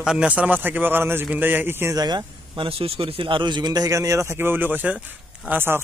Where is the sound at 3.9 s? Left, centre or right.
Right.